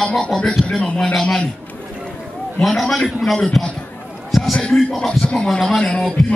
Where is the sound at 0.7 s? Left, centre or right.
Centre.